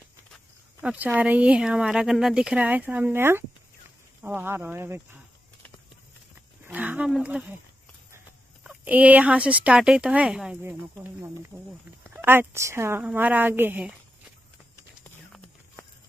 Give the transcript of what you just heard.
अब जा रही है, हमारा गन्ना दिख रहा है सामने। अब आ रहा है। हाँ मतलब ये यहाँ से स्टार्ट ही तो है। अच्छा हमारा आगे है।